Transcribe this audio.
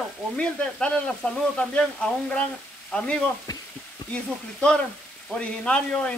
Humilde, darle el saludo también a un gran amigo y suscriptor originario en